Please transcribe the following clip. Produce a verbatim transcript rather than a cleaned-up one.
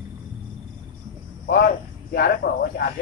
Por, diharap bahwa si Ade.